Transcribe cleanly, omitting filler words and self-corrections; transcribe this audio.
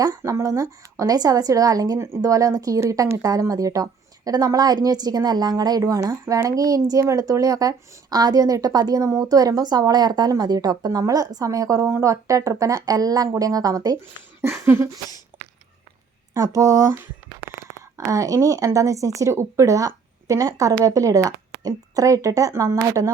നമ്മളൊന്ന് ഒന്നേ ചതച്ചിടുക, അല്ലെങ്കിൽ ഇതുപോലെ ഒന്ന് കീറിയിട്ടങ്ങ് ഇട്ടാലും മതി കേട്ടോ. എന്നിട്ട് നമ്മൾ അരിഞ്ഞു വെച്ചിരിക്കുന്ന എല്ലാം കൂടെ ഇടുവാണ്. വേണമെങ്കിൽ ഇഞ്ചിയും വെളുത്തുള്ളിയും ഒക്കെ ആദ്യം ഒന്ന് ഇട്ട് പതിയെ ഒന്ന് മൂത്ത് വരുമ്പോൾ സവാള ചേർത്താലും മതി കേട്ടോ. അപ്പം നമ്മൾ സമയക്കുറവ് കൊണ്ട് ഒറ്റ ട്രിപ്പിന് എല്ലാം കൂടി അങ്ങ് കമത്തി. അപ്പോൾ ഇനി എന്താണെന്ന് വെച്ചാൽ ഇച്ചിരി ഉപ്പിടുക, പിന്നെ കറിവേപ്പില ഇടുക. ഇത്ര ഇട്ടിട്ട് നന്നായിട്ടൊന്ന്.